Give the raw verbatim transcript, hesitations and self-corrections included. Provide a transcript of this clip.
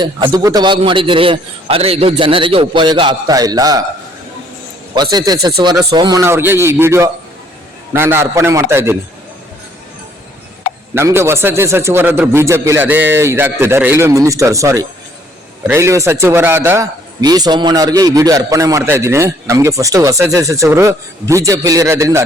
ಅದ್ಭುತವಾಗಿ ಮಾಡಿದ್ದೀರಿ. ಆದರೆ ಇದು ಜನರಿಗೆ ಉಪಯೋಗ ಆಗ್ತಾ ಇಲ್ಲ. ವಸತಿ ಸಚಿವರ ಸೋಮಣ್ಣ ಅವ್ರಿಗೆ ಈ ವಿಡಿಯೋ ನಾನು ಅರ್ಪಣೆ ಮಾಡ್ತಾ ಇದ್ದೀನಿ. ನಮಗೆ ವಸತಿ ಸಚಿವರಾದ್ರು ಬಿ ಜೆ ಪಿಲಿ ಅದೇ ಇದಾಗ್ತಿದೆ. ರೈಲ್ವೆ ಮಿನಿಸ್ಟರ್, ಸಾರಿ, ರೈಲ್ವೆ ಸಚಿವರಾದ ವಿ ಸೋಮಣ್ಣ ಅವ್ರಿಗೆ ಈ ವಿಡಿಯೋ ಅರ್ಪಣೆ ಮಾಡ್ತಾ ಇದ್ದೀನಿ. ನಮಗೆ ಫಸ್ಟ್ ವಸತಿ ಸಚಿವರು ಬಿ ಜೆ ಪಿಲಿ ಇರೋದ್ರಿಂದ.